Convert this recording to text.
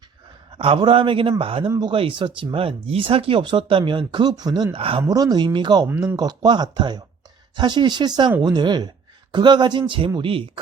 아브라함에게는 많은 부가 있었지만 이삭이 없었다면 그 부는 아무런 의미가 없는 것과 같아요. 사실 실상 오늘 그가 가진 재물이